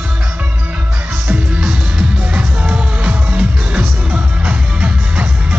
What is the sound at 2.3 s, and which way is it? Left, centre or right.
Music, right.